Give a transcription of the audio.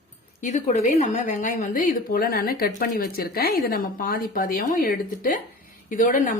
இது கூடவே நம்ம வெங்காயம் வந்து இது போல நான் கட் பண்ணி வச்சிருக்கேன். இது நம்ம பாதி பாதியாகவும் எடுத்துட்டு இதோட நம்ம